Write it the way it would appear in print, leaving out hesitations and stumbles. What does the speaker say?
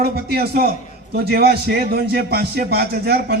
करोडपती असो, तो जेव्हा 100, 200, 500, 5000.